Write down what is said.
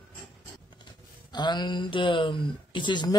And it is.